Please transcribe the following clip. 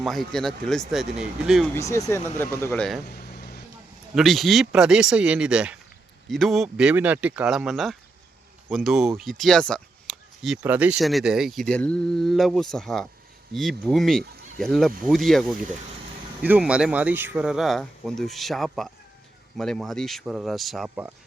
ಮಾಹಿತಿಯನ್ನು ತಿಳಿಸ್ತಾ ಇದ್ದೀನಿ. ಇಲ್ಲಿ ವಿಶೇಷ ಏನಂದರೆ ಬಂಧುಗಳೇ, ನೋಡಿ, ಈ ಪ್ರದೇಶ ಏನಿದೆ ಇದು ಬೇವಿನಹಟ್ಟಿ ಕಾಳಮ್ಮನ ಒಂದು ಇತಿಹಾಸ. ಈ ಪ್ರದೇಶ ಏನಿದೆ ಇದೆಲ್ಲವೂ ಸಹ ಈ ಭೂಮಿ ಎಲ್ಲ ಬೂದಿಯಾಗೋಗಿದೆ. ಇದು ಮಲೆ ಮಹದೇಶ್ವರರ ಒಂದು ಶಾಪ, ಮಲೆ ಮಹದೇಶ್ವರರ ಶಾಪ.